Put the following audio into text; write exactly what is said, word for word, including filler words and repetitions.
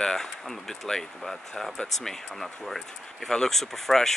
Uh, I'm a bit late, but uh, that's me, I'm not worried. If I look super fresh,